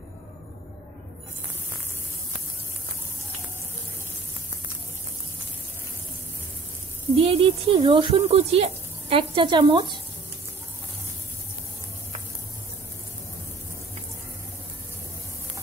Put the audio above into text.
দিয়ে দিচ্ছি রসুন কুচি 1 চা চামচ।